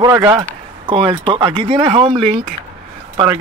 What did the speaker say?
Por acá, aquí tiene HomeLink para que